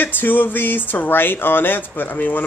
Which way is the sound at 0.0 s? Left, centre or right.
Left.